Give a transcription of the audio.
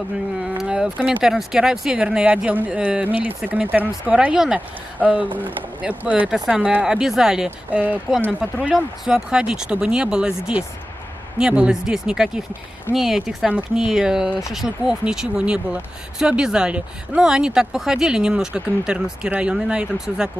В Коминтерновский район, в северный отдел милиции Коминтерновского района, это самое, обязали конным патрулем все обходить, чтобы не было здесь. Не было здесь никаких, ни этих самых, ни шашлыков, ничего не было. Все обязали. Но они так походили немножко, Коминтерновский район, и на этом все закончилось.